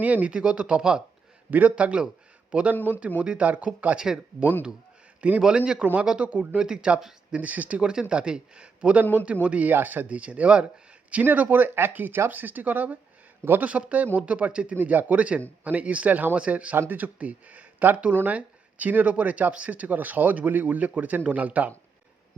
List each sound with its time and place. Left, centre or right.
0.0 s speech: right
1.5 s a man's voice: right
1.7 s a man's voice: right
3.9 s speech: centre
5.4 s speech: centre
5.8 s speech: right
7.3 s speech: right
7.8 s speech: centre
11.1 s speech: right